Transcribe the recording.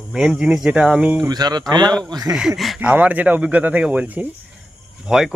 Main জিনিস যেটা আমি তুমি সারা রাত থেকে যাও। আমার যেটা অভিজ্ঞতা থেকে বলছি, ভয়।